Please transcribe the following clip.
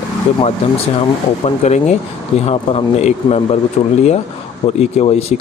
के माध्यम से हम ओपन करेंगे। तो यहाँ पर हमने एक मेंबर को चुन लिया और eKYC।